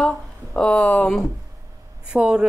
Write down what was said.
For.